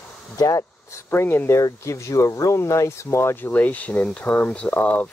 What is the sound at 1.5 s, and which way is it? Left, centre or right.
Speech, left.